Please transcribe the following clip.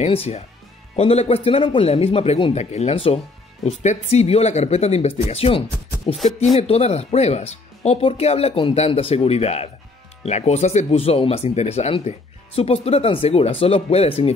Cuando le cuestionaron con la misma pregunta que él lanzó, usted sí vio la carpeta de investigación, usted tiene todas las pruebas, ¿o por qué habla con tanta seguridad? La cosa se puso aún más interesante. Su postura tan segura solo puede significar